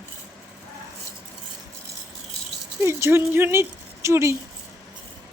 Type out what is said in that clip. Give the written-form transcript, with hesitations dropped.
এই ঝুনঝুনি চুড়ি।